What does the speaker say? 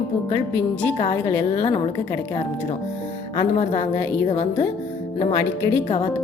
பூக்கள், பிஞ்சு, காய்கள் எல்லாம் நம்மளுக்கு கிடைக்க ஆரம்பிச்சிடும். அந்த மாதிரி தாங்க. இதை வந்து நம்ம அடிக்கடி கவாத்து.